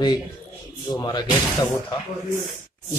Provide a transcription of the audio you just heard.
जो हमारा गेस्ट था वो था।